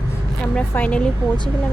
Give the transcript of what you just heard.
আমরা ফাইনালি পৌঁছে গেলাম।